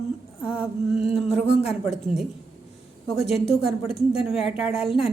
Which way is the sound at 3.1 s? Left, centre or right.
Left.